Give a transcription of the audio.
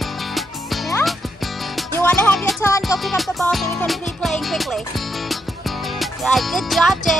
Yeah? You want to have your turn? Go pick up the ball so we can be playing quickly. Yeah, good job, Jay.